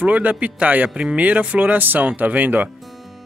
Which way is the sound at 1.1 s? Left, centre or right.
Right.